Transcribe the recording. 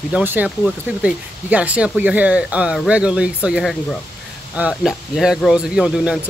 You don't shampoo it, because people think you got to shampoo your hair regularly so your hair can grow. No, your hair grows if you don't do nothing.